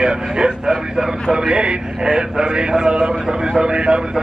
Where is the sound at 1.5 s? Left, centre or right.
Right.